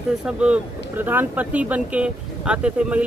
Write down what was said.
थे, सब प्रधान पति बन के आते थे, महिला।